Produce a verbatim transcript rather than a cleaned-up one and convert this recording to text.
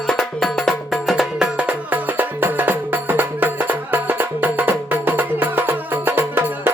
(no speech)